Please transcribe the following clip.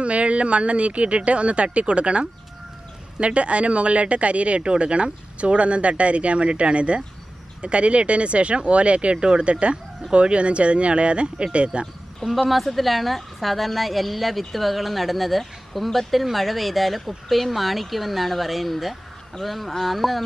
മേളിൽ മണ്ണ് നീക്കിയിട്ടിട്ട് ഒന്ന് തട്ടി കൊടുക്കണം. എന്നിട്ട് അതിന് മുകളിലായിട്ട് കരിയില ഇട്ട് കൊടുക്കണം. ചൂടൊന്നും തട്ടാതിരിക്കാൻ വേണ്ടിയിട്ടാണിത്. കരിയില ഇട്ടതിന് ശേഷം ഓലയൊക്കെ ഇട്ട് കൊടുത്തിട്ട് കോഴിയൊന്നും ചെതഞ്ഞ് കളയാതെ ഇട്ടേക്കാം. കുംഭമാസത്തിലാണ് സാധാരണ എല്ലാ വിത്ത് വകകളും നടുന്നത്. കുംഭത്തിൽ മഴ പെയ്താൽ കുപ്പയും മാണിക്കുമെന്നാണ് പറയുന്നത്. അപ്പം അന്ന്.